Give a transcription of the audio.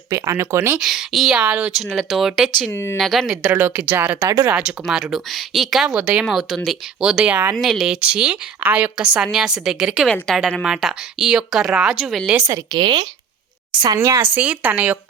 అనుకొని ఈ ఆలోచనలతోటే చిన్నగా నిద్రలోకి జారతాడు రాజకుమారుడు. ఇక ఉదయం అవుతుంది. ఉదయాన్నే లేచి ఆ యొక్క సన్యాసి దగ్గరికి వెళ్తాడనమాట. ఈ యొక్క రాజు వెళ్ళేసరికి సన్యాసి తన యొక్క